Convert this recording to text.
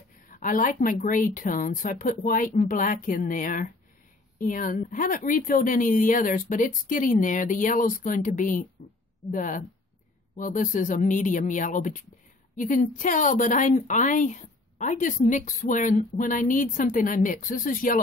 I like my gray tone, so I put white and black in there. And I haven't refilled any of the others, but it's getting there. The yellow's going to be the, well, this is a medium yellow, but you can tell that I just mix when I need something, I mix. This is yellow.